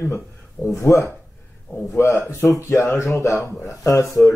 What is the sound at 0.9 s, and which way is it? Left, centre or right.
Speech, centre.